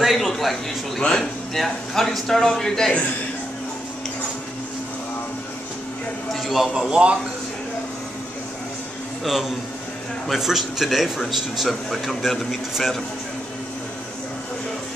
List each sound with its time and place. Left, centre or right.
0.0 s a man's voice: centre
6.4 s speech: centre
9.2 s a man's voice: centre